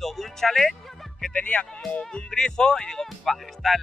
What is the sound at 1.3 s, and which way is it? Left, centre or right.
Speech, left.